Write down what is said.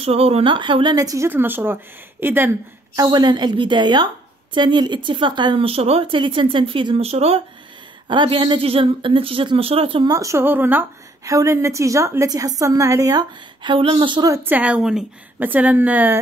شعورنا حول نتيجة المشروع. إذا أولا البداية، ثانيا الاتفاق على المشروع، ثالثا تنفيذ المشروع، رابعا نتيجة المشروع، ثم شعورنا حول النتيجة التي حصلنا عليها حول المشروع التعاوني. مثلا.